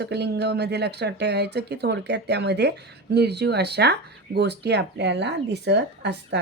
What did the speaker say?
लिंगमध्ये लक्षात ठेवायचं की थोडक्यात त्यामध्ये निर्जीव अशा गोष्टी आपल्याला दिसत असतात.